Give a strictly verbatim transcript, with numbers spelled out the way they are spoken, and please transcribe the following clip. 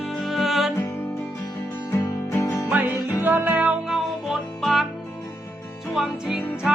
น ไม่เหลือแล้วเงาบทบัง ช่วงชิงชัง